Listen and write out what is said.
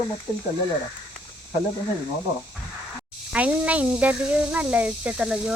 മൊത്തം ഈ കല്ലല്ലേടാ, കല്ലെ തന്നെ ഇരുന്നു കേട്ടോ. അതിന് ഇന്റർവ്യൂ നല്ല ഇഷ്ടത്തുള്ളൂ.